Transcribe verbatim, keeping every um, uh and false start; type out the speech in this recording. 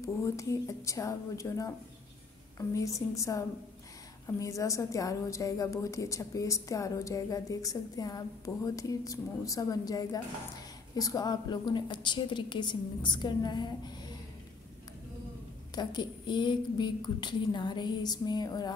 बहुत ही अच्छा वो जो ना अमेजिंग सा अमेज़ा सा तैयार हो जाएगा, बहुत ही अच्छा पेस्ट तैयार हो जाएगा। देख सकते हैं आप, बहुत ही स्मूथ सा बन जाएगा। इसको आप लोगों ने अच्छे तरीके से मिक्स करना है ताकि एक भी गुठली ना रहे इसमें। और।